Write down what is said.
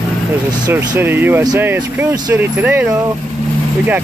This is Surf City, USA. It's Cruise City today, though. We got